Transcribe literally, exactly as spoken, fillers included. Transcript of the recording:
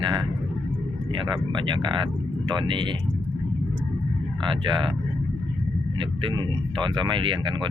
นะ เนี่ยครับบรรยากาศตอนนี้ อาจจะ นึกถึงตอนสมัยเรียนกันก็